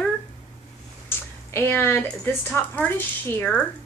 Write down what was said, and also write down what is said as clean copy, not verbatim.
And this top part is sheer.